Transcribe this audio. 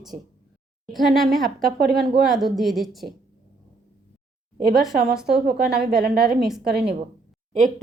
এখানে আমি half cup পরিমাণ গুঁড়া দুধ দিয়ে দিচ্ছি। এবার সমস্ত উপকরণ আমি ব্লেন্ডারে মিক্স করে নেব। একটু।